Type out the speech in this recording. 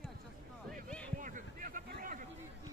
Где Запорожец?